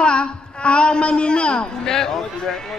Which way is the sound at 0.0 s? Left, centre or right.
Left.